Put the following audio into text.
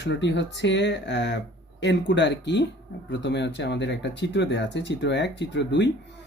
প্রশ্নটি হচ্ছে এনকোডার কি? প্রথমে হচ্ছে আমাদের একটা চিত্র দেওয়া আছে, চিত্র 1, চিত্র 2।